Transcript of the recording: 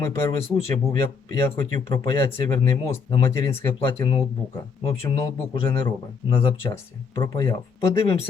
Перший случай був, я хотів пропаяти северный мост на материнській платі ноутбука. В общем, ноутбук уже не робить на запчасті. Пропаяв. Подивимося.